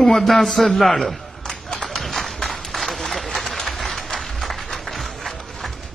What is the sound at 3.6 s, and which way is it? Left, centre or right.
Applause, centre.